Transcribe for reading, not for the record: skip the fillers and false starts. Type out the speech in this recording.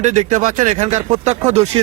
দেখতে পাচ্ছেন এখানকার প্রত্যক্ষদর্শী।